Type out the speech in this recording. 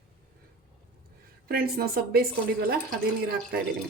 Friends, ನಾವು ಸೊಪ್ಪು ಬೇಯಿಸ್ಕೊಂಡಿದ್ವಲ್ಲ, ಅದೇ ನೀರು ಹಾಕ್ತಾಯಿದ್ದೀನಿ.